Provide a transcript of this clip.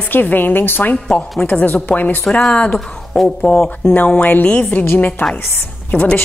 Que vendem só em pó. Muitas vezes o pó é misturado ou o pó não é livre de metais. Eu vou deixar